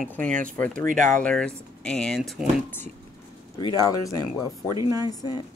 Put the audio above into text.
Clearance for $3.20, $3 and what, 49 cents?